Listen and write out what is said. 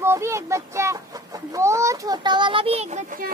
वो भी एक बच्चा है, वो छोटा वाला भी एक बच्चा है।